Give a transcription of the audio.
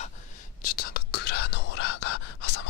ちょっとなんかグラノーラが挟ま。